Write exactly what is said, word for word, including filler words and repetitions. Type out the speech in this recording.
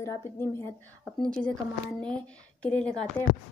आप इतनी मेहनत अपनी चीज़ें कमाने के लिए लगाते हैं।